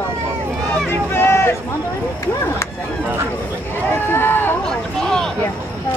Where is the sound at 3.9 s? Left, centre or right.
Left.